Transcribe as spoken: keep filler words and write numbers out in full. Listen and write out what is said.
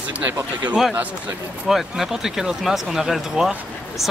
Dit que n'importe quel autre Ouais. masque, vous aviez. Ouais, n'importe quel autre masque, on aurait le droit.